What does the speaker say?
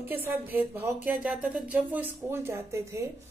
उनके साथ भेदभाव किया जाता था। जब वो स्कूल जाते थे।